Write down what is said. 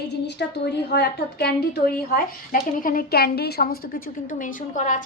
এই জিনিসটা তৈরি হয়, অর্থাৎ ক্যান্ডি তৈরি হয়। দেখেন এখানে ক্যান্ডি সমস্ত কিছু কিন্তু মেনশন করা আছে।